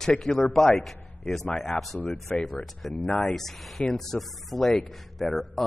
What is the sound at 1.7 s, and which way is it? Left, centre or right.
Speech, centre.